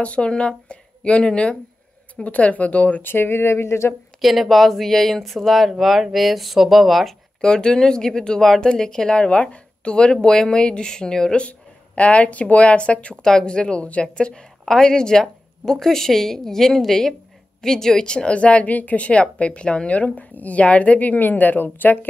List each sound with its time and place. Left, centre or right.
0.0 s a woman's voice: left
3.0 s speech: left
4.2 s speech: centre
7.4 s speech: centre
11.4 s a woman's voice: left